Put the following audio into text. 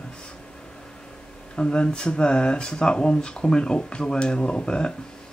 And then to there, so that one's coming up the way a little bit.